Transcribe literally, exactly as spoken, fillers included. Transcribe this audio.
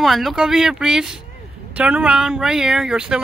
One, look over here, please. Turn around right here. You're still.